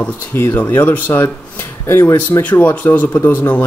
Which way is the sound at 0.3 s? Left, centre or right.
Left.